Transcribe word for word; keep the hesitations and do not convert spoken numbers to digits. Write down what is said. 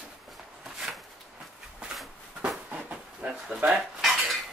That's the back.